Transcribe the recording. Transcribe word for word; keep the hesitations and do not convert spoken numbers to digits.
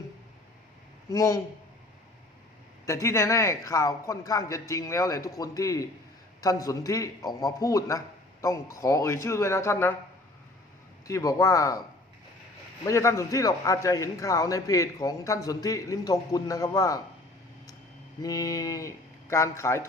งง แต่ที่แน่ๆข่าวค่อนข้างจะจริงแล้วแหละทุกคนที่ท่านสนธิออกมาพูดนะ ต้องขอเอ่ยชื่อด้วยนะท่านนะ ที่บอกว่า ไม่ใช่ท่านสนธิหรอกอาจจะเห็นข่าวในเพจของท่านสนธิลิ้มทองกุลนะครับว่า มีการขาย